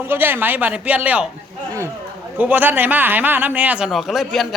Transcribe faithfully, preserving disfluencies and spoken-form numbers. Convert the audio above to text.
กับยายไหมบัดนี้เปลี่ยนแล้วอืมผู้บ่ทันได้มาให้มานำแน่สนอกก็เลยเปลี่ยนกัน